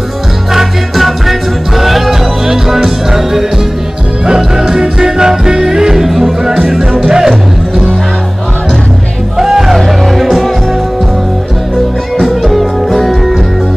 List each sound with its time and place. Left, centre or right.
0.5 s music: centre
9.4 s music: centre
9.8 s music: centre
12.2 s music: centre